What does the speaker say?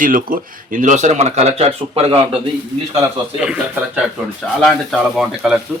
Look. ఇందులో సరే మన colour chart super గా ఉంటుంది. ఇంగ్లీష్ కలర్స్ వస్తాయి. ఒకసారి కలర్ చార్ట్ చూడండి, చాలా అంటే చాలా బాగుంటాయి కలర్స్.